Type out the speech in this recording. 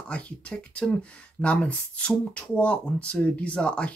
Architekten namens Zumthor und dieser